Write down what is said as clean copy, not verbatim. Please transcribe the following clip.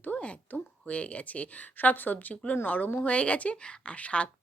একদম হয়ে গেছে, সব সবজিগুলো নরমও হয়ে গেছে আর শাক।